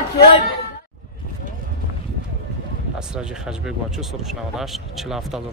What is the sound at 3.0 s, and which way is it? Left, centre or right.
Speech, centre.